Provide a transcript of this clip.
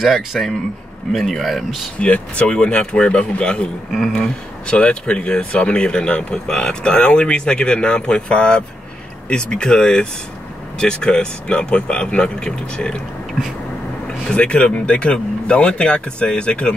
Exact same menu items. Yeah, so we wouldn't have to worry about who got who. So that's pretty good. So I'm gonna give it a 9.5. The only reason I give it a 9.5 is because, just cause 9.5. I'm not gonna give it a 10. Cause they could have. The only thing I could say is they could have.